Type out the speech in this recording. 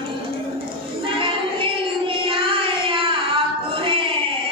महफिल में आए आप हैं।